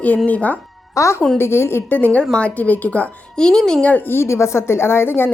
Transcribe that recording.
എന്നിവ ആ ഹുണ്ടികയിൽ ഇട്ട് നിങ്ങൾ മാറ്റിവെക്കുക. ഇനി നിങ്ങൾ ഈ ദിവസത്തിൽ, അതായത് ഞാൻ